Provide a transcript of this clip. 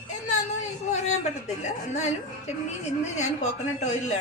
എന്നാന്നും എനിക്ക് പറയാൻ പറ്റത്തില്ല. എന്നാലും ചെമ്മീൻ ഇന്ന് ഞാൻ കോക്കനട്ട് ഓയിലാണ്.